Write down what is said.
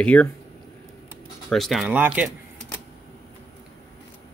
Here, press down and lock it.